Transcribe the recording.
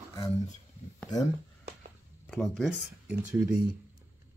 And then plug this into the